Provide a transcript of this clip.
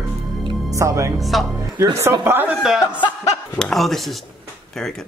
Sobbing. You're so bad at this. Right. Oh, this is very good.